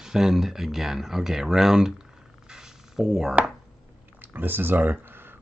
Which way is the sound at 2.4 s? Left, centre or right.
Centre.